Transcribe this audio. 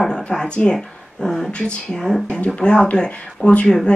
的法界，之前就不要对过去未。